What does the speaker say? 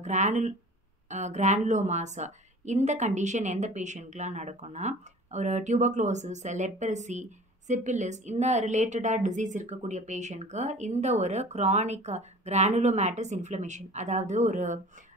கிரானுலோமாஸ் இந்த கண்டிஷன் எந்த பேஷண்ட்லாம் நடக்கும்னா ஒரு tuberculosis, leprosy, syphilis இந்த ரிலேட்டடாக டிசீஸ் இருக்கக்கூடிய பேஷண்ட்க்கு இந்த ஒரு க்ரானிக் கிரானுலோமேட்டஸ் இன்ஃப்ளமேஷன், அதாவது ஒரு